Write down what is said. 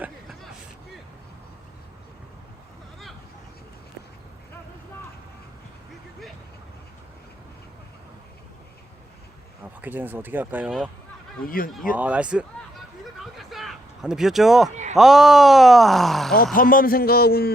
아, 박효진 선수 어떻게 할까요? 오, 이현. 아, 나이스. 반대 비었죠? 아! 아, 반밤 생각은.